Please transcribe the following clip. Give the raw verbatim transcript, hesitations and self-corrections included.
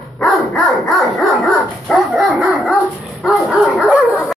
(no speech)